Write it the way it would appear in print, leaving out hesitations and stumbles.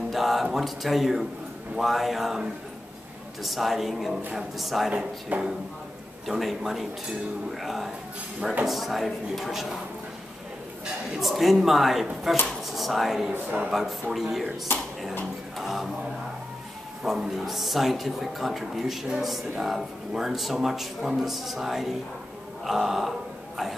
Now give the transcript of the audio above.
And I want to tell you why I'm deciding and have decided to donate money to American Society for Nutrition. It's been my professional society for about 40 years, and from the scientific contributions that I've learned so much from the society, I